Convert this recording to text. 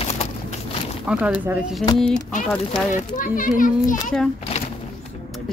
Encore des serviettes hygiéniques, encore des serviettes hygiéniques.